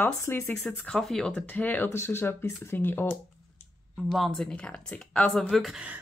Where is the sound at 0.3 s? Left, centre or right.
Left.